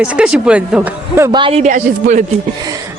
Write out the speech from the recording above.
कशी पळती तो बाली बी अशीच पळती.